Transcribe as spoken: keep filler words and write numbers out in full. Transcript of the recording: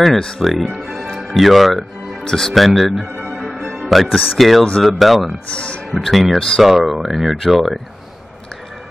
Earnestly, you are suspended like the scales of a balance between your sorrow and your joy.